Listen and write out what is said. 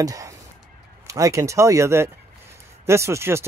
And I can tell you that this was just